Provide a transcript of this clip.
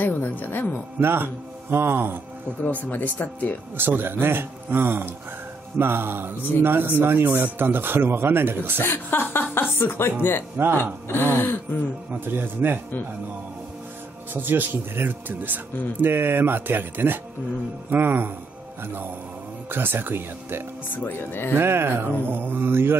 最後なんじゃないもう。なあ、うん。ご苦労様でしたっていう。そうだよね。うん。まあ、何をやったんだか俺も分かんないんだけどさ。すごいね。なあ、うん。まあ、とりあえずね、卒業式に出れるっていうんでさ。で、まあ手挙げてね。うん。クラス役員やって。すごいよね。ねえ、いわ